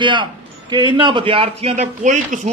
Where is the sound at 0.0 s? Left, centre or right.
Centre.